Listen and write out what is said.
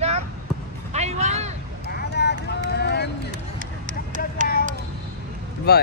Hay quá. Vời.